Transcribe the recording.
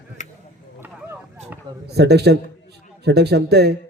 षटक संपतंय.